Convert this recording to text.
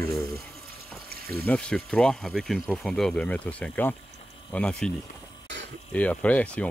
9 sur 3 avec une profondeur de 1,50 m, on a fini. Et après, si on